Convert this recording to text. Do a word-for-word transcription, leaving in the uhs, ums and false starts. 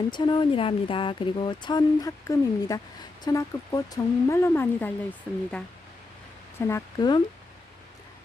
천 원이라 합니다. 그리고 천합금입니다. 천합금꽃 정말로 많이 달려 있습니다. 천합금.